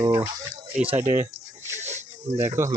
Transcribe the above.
তো এই সাইডে দেখো।